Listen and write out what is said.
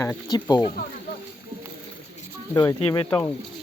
จิโป่ม โดยที่ไม่ต้อง